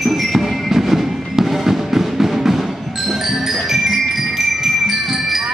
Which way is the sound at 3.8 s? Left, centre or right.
Centre.